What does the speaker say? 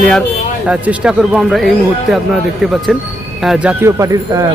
নেওয়ার চেষ্টা করব আমরা এই মুহূর্তে। আপনারা দেখতে পাচ্ছেন জাতীয় পার্টির।